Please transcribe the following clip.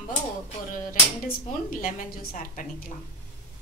நம்ம ஒரு 2 spoon lemon juice add பண்ணிக்கலாம்.